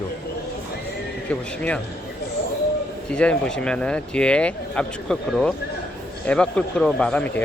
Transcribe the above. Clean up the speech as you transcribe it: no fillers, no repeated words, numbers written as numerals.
이렇게 보시면 디자인 보시면은 뒤에 압축 콜크로 에바콜크로 마감이 되어.